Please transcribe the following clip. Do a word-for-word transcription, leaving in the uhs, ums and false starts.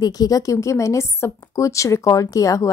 देखिएगा क्योंकि मैंने सब कुछ रिकॉर्ड किया हुआ।